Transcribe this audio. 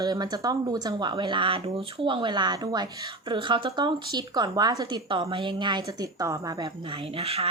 มันจะต้องดูจังหวะเวลาดูช่วงเวลาด้วย หรือเขาจะต้องคิดก่อนว่าจะติดต่อมายังไงจะติดต่อมาแบบไหนนะคะ